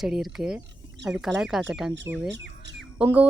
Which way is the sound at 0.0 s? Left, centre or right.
Centre.